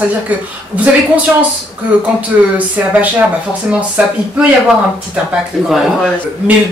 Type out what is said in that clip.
C'est-à-dire que vous avez conscience que quand c'est à pas cher, bah forcément ça, il peut y avoir un petit impact quand même. Mais